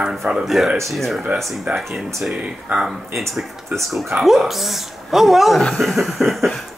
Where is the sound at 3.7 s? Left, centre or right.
Right.